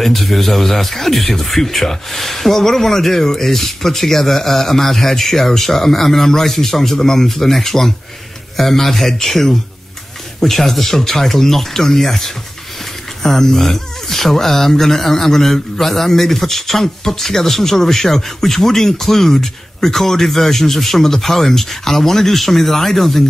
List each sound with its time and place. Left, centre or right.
0.0 s speech: centre